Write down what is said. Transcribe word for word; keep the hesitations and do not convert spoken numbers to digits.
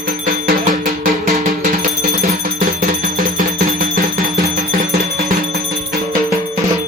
(no speech)